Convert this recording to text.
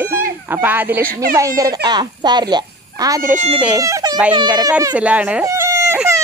അപ്പൊ ആദിലക്ഷ്മി ഭയങ്കര, സാരില്ല, ആദിലക്ഷ്മി ദേ ഭയങ്കര കരച്ചിലാണ്.